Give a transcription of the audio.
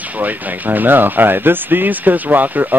Frightening. I know. All right, this the East Coast rocker.